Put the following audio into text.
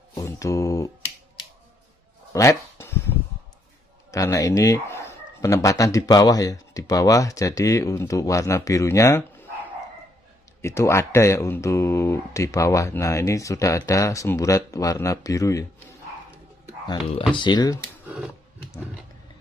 Untuk LED, karena ini penempatan di bawah ya, di bawah, jadi untuk warna birunya itu ada ya untuk di bawah. Nah, ini sudah ada semburat warna biru ya. Nah, hasil. Nah,